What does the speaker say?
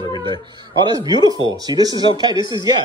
Every day. Oh, that's beautiful. See, this is okay. This is, yeah.